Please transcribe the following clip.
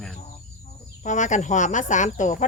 เพราะว่ากันหอบมาสามตัวพอ